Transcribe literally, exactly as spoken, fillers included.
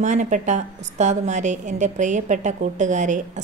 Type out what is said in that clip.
ബഹുമാനപ്പെട്ട ഉസ്താദുമാരെ, എന്റെ പ്രിയപ്പെട്ട കൂട്ടുകാരെ.